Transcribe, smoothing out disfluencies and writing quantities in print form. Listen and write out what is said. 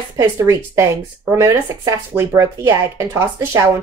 Supposed to reach things? Ramona successfully broke the egg and tossed the shell.